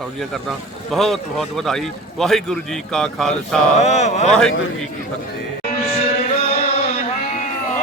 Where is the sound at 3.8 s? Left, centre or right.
Left.